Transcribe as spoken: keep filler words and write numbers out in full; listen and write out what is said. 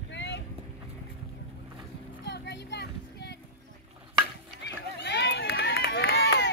Gray. Let's go, Gray. You got this, kid.